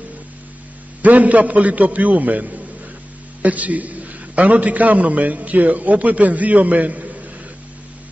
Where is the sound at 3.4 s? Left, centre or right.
Right.